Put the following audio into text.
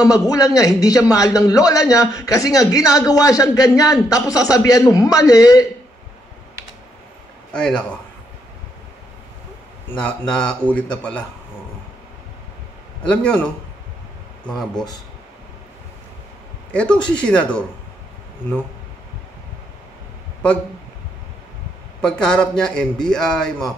Magulang niya, hindi siya mahal ng lola niya kasi nga ginagawa siyang ganyan. Tapos sasabihan mo, mali. Ay, nako. Naulit na pala. Oo. Alam niyo, no, mga boss. Etong si Senador, no? Pagkaharap niya, NBI, mga